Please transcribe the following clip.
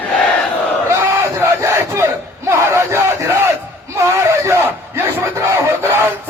Raj Rajeshwar Maharaja Adhiraj Maharaja Yashwantrao होळकरांचा.